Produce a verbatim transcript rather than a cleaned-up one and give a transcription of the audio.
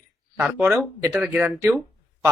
তারপরেও এটার গ্যারান্টিও।